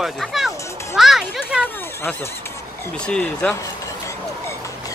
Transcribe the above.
아까 와 이렇게 하고. 알았어. 준비 시작.